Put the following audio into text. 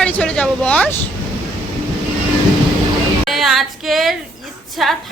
বাড়ি চলে যাবো বস। আজকের ইচ্ছা।